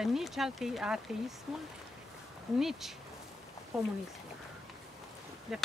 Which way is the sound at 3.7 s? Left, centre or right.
Centre.